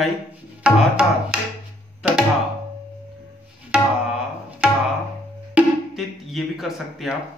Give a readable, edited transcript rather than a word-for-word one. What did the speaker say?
धा धा तित धा धा धा तित, ये भी कर सकते हैं आप।